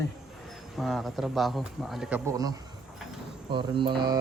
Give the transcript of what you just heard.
Mga katrabaho, maalikabok, no? O rin mga.